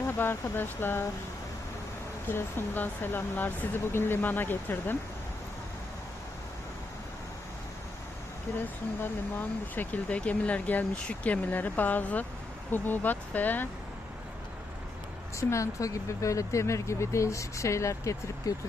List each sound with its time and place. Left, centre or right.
0.2 s speech: left
2.2 s speech: left
8.5 s speech: left
9.7 s speech: left
15.4 s speech: left